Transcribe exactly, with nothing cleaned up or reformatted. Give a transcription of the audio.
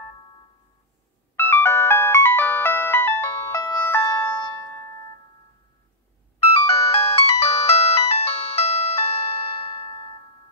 (no speech)